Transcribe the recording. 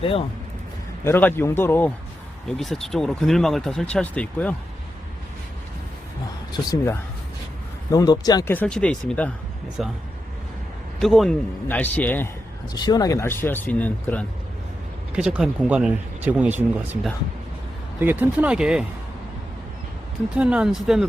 여러 가지 용도로 여기서 저쪽으로 그늘막을 더 설치할 수도 있고요. 좋습니다. 너무 높지 않게 설치되어 있습니다. 그래서 뜨거운 날씨에 아주 시원하게 날씨할 수 있는 그런 쾌적한 공간을 제공해 주는 것 같습니다. 되게 튼튼한 스댄으로.